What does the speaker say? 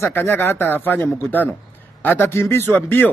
Kanyaga hata afanye mkutano, atakimbizwa mbio.